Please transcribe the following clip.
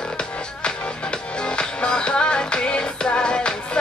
My heart beats silence.